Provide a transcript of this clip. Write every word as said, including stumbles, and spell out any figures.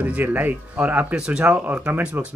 दीजिए लाइक और आपके सुझाव और कमेंट्स बॉक्स।